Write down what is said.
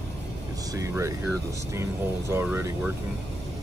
You can see right here the steam hole is already working.